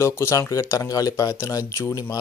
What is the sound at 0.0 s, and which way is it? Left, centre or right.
Speech, left.